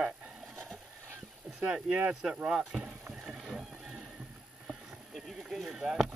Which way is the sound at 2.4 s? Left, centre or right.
Centre.